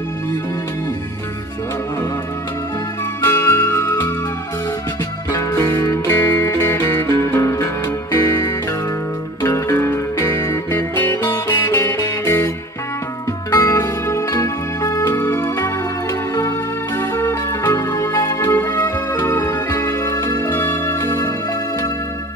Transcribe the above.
Vida.